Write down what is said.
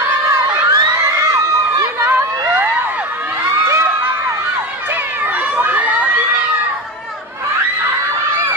We love you! Cheers! We love you!